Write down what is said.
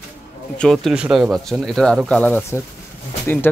3400 টাকা পাচ্ছেন। এটার আরও কালার আছে, তিনটা।